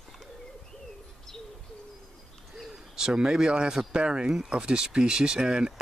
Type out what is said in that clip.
So maybe I'll have a pairing of this species and